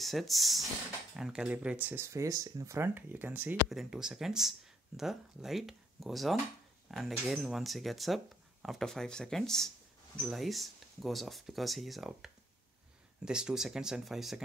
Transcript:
Sits and calibrates his face in front. You can see within 2 seconds the light goes on, and again once he gets up after 5 seconds the light goes off because he is out. This 2 seconds and 5 seconds.